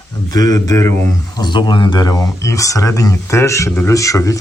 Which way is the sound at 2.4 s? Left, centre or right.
Left.